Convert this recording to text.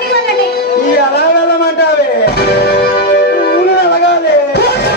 వెళ్ళండి. ఎలా వెళ్ళమంటావే? ఊరు వెళ్ళగాలి.